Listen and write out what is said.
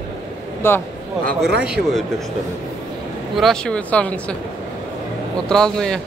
Да. А выращивают их, что ли? Выращивают саженцы. Вот разные.